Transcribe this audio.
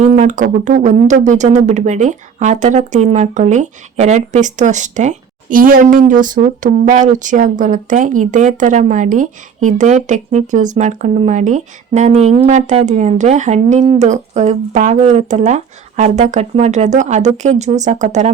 Clean ಮಾಡ್ಕೊಬಿಟ್ಟು ಒಂದು ಬೀಜನೂ ಬಿಡಬೇಡಿ, ಆ ಥರ ಕ್ಲೀನ್ ಮಾಡ್ಕೊಳ್ಳಿ. ಎರಡು ಪೀಸ್ದು ಅಷ್ಟೇ. ಈ ಹಣ್ಣಿನ ಜ್ಯೂಸು ತುಂಬ ರುಚಿಯಾಗಿ ಬರುತ್ತೆ. ಇದೇ ಥರ ಮಾಡಿ, ಇದೇ ಟೆಕ್ನಿಕ್ ಯೂಸ್ ಮಾಡ್ಕೊಂಡು ಮಾಡಿ. ನಾನು ಹೆಂಗೆ ಮಾಡ್ತಾ ಇದ್ದೀನಿ ಅಂದರೆ, ಹಣ್ಣಿಂದು ಭಾಗ ಇರುತ್ತಲ್ಲ, ಅರ್ಧ ಕಟ್ ಮಾಡಿರೋದು, ಅದಕ್ಕೆ ಜ್ಯೂಸ್ ಹಾಕೋ ಥರ.